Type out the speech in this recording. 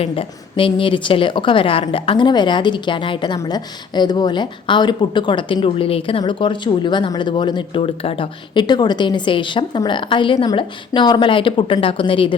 നെഞ്ഞെരിച്ചൽ ഒക്കെ വരാറുണ്ട്. അങ്ങനെ വരാതിരിക്കാനായിട്ട് നമ്മൾ ഇതുപോലെ ആ ഒരു പുട്ടുകുടത്തിന്റെ ഉള്ളിലേക്ക് നമ്മൾ കുറച്ച് ഉലുവ നമ്മളിതുപോലെ ഒന്ന് ഇട്ട് കൊടുക്കുക കേട്ടോ. ഇട്ട് കൊടുത്തതിന് ശേഷം നമ്മൾ അതിൽ നമ്മൾ നോർമലായിട്ട് പുട്ടുണ്ടാക്കുന്ന രീതിയിൽ.